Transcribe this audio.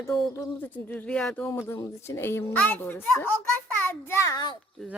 Olduğumuz için, düz bir yerde olmadığımız için eğimli oldu orası. O kadar.